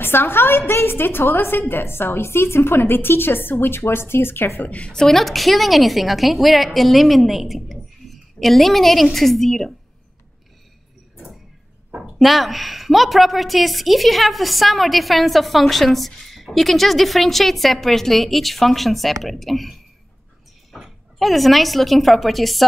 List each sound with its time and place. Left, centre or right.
0.0 s a woman's voice: left
4.6 s a woman's voice: left
4.9 s a woman's voice: centre
12.0 s a woman's voice: centre